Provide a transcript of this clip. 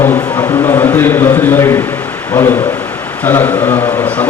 అప్పుడున్న మంత్రి వర్యులు వాళ్ళు చాలా సభ.